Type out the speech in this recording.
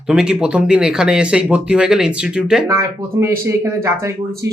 তুমি কি প্রথম দিন এখানে এসেই ভর্তি হয়ে গেলে ইনস্টিটিউটে? না, প্রথমে এসে এখানে যাচাই করেছি।